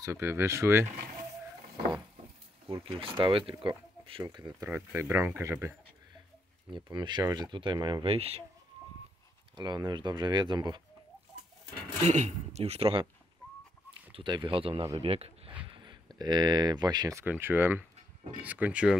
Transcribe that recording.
Sobie wyszły. O, kurki już stały, tylko przymknę trochę tutaj bramkę, żeby nie pomyślały, że tutaj mają wyjść. Ale one już dobrze wiedzą, bo już trochę tutaj wychodzą na wybieg. Właśnie skończyłem.